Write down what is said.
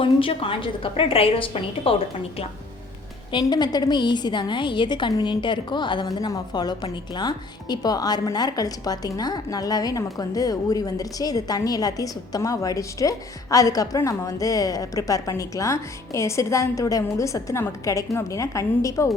கொஞ்சம் காஞ்சதுக்கப்புறம் dry roast பண்ணிவிட்டு பவுடர் பண்ணிக்கலாம். ரெண்டு மெத்தடுமே ஈஸி தாங்க. எது கன்வீனியண்ட்டாக இருக்கோ அதை வந்து நம்ம ஃபாலோ பண்ணிக்கலாம். இப்போ 6 மணி நேரம் கழித்து பார்த்திங்கன்னா நல்லாவே நமக்கு வந்து ஊறி வந்துருச்சு. இது தண்ணி எல்லாத்தையும் சுத்தமாக வடிச்சிட்டு அதுக்கப்புறம் நம்ம வந்து ப்ரிப்பேர் பண்ணிக்கலாம். சிறுதானியத்தோட முழு சத்து நமக்கு கிடைக்கணும் அப்படின்னா கண்டிப்பாக.